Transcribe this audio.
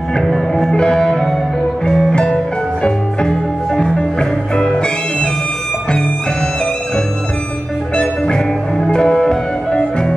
(no speech)